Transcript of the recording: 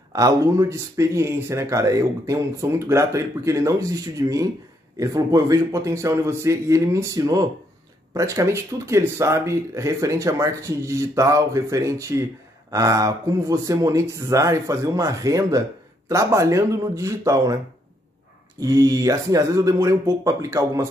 Aluno de experiência, né, cara? Eu sou muito grato a ele porque ele não desistiu de mim. Ele falou, pô, eu vejo potencial em você, e ele me ensinou praticamente tudo que ele sabe referente a marketing digital, referente a como você monetizar e fazer uma renda trabalhando no digital, né? E assim, às vezes eu demorei um pouco para aplicar algumas